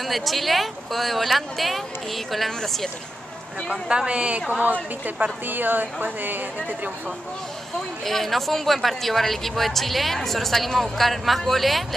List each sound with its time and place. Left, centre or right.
0.0 s speech: centre
3.9 s a woman's voice: centre; by 6.9 s right
8.0 s speech: centre